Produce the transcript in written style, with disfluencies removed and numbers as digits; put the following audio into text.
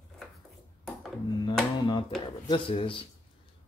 No, not there, but this is.